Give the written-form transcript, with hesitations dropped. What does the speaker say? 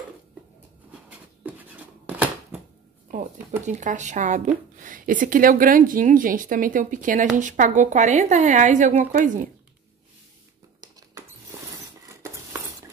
Ó, depois de encaixado. Esse aqui ele é o grandinho, gente. Também tem o pequeno. A gente pagou R$ 40 e alguma coisinha.